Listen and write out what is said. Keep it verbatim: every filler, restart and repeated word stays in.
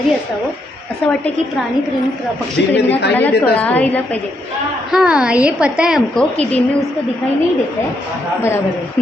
असावं. असं वाटतं की प्राणीप्रेमी, प्र- पक्षीप्रेमींना कोणाला कळायला पाहिजे. हां, ये पता है हमको कि दिन में उसको दिखाई नहीं देता है, बराबर है.